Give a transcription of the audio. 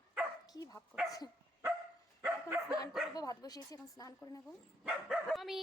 কি ভাব করছে। এখন স্নান করবো, ভাত বসিয়েছি, এখন স্নান করে নেবো আমি।